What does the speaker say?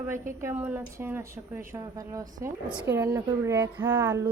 সবাইকে কেমন আছেন? আশা করি সবাই ভালো আছেন। আজকে রান্না করব রেখা আলু।